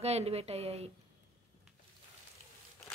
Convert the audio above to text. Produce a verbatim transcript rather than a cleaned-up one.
Elevate అయ్యాయి.